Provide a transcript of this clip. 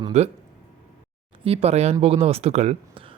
ഈ പറയാൻ പോകുന്ന വസ്തുക്കൾ.